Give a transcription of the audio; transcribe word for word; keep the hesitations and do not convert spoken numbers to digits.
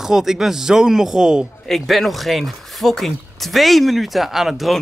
God, ik ben zo'n mogol. Ik ben nog geen fucking twee minuten aan het drone.